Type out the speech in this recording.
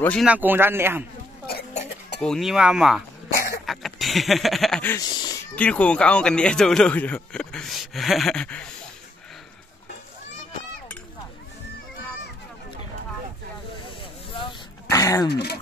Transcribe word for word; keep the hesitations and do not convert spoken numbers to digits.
Rosi nang kong ran ne am. Kong ni mama. Kin kong ka ong kan ne zo lo.